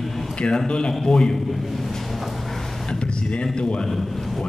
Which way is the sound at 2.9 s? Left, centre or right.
Left.